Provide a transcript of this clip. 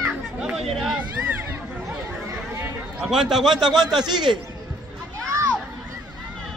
Aguanta, aguanta, aguanta, sigue.